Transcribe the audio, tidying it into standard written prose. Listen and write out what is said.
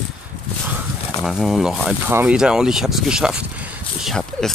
Aber noch ein paar Meter und ich habe es geschafft. Ich habe es.